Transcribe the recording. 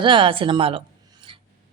ఆ సినిమాలో.